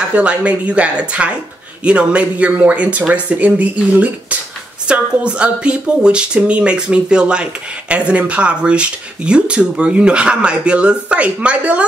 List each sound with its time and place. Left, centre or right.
0.1 s speech: centre